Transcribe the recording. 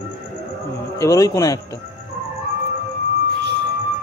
এবার ওই কোনায় একটা।